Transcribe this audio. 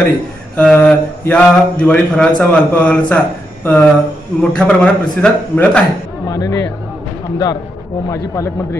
या दिवाळी फराळाचा व अल्पाहाराचा मोठ्या प्रमाणात प्रतिसाद मिळत आहे. माननीय आमदार व माजी पालकमंत्री.